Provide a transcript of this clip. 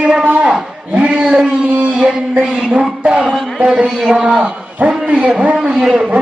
தெய்வமா இல்லை நீ என்னை முட்ட வந்த தெய்வமா? புண்ணிய பூமியிலே.